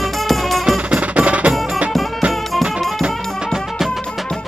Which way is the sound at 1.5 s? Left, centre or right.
Centre.